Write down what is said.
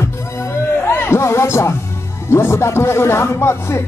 Yo, watch out. You see that way in?